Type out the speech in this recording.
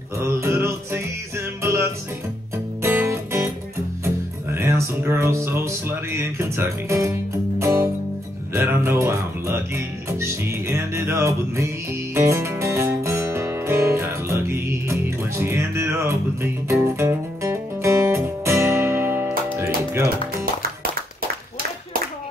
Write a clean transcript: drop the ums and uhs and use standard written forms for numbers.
A little tease in Biloxi, and some girls so slutty in Kentucky that I know I'm lucky she ended up with me. Got lucky when she ended up with me. There you go.